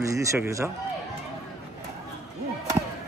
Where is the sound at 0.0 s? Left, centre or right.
Centre.